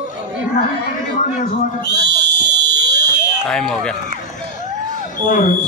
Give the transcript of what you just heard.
Time हो गया। और।